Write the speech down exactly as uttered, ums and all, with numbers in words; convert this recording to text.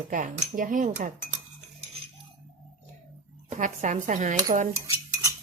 กลางๆอย่าแห้งค่ะ ผัดสามสหายก่อน